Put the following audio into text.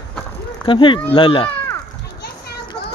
Come here, Lala.